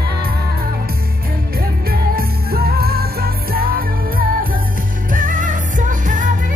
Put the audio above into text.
And if this world runs out of love, we're so happy.